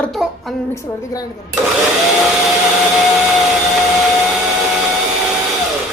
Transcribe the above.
करतो आणि मिक्सरवरती ग्राइंड करतो.